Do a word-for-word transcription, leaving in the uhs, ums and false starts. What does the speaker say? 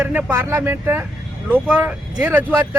કરીને પાર્લામેન્ટ લોકો જે રજૂઆત.